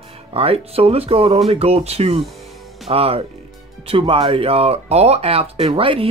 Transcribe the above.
All right, so let's go on and go to my all apps, and right